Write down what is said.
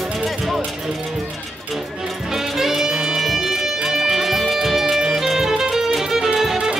(no speech)